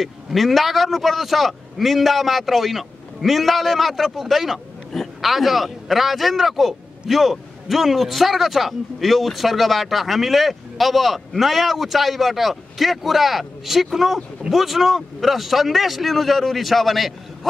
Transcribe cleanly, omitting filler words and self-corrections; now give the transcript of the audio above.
निन्दा गर्नुपर्दछ। निन्दा मात्र होइन, निन्दाले मात्र पुग्दैन। आज राजेन्द्रको यो जुन उत्सर्ग छ, यो उत्सर्गबाट हामीले अब नयाँ उचाइबाट के कुरा सिक्नु, बुझ्नु र सन्देश लिनु जरुरी छ भने।